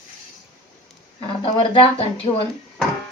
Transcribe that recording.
आता वर झाकण ठेवून.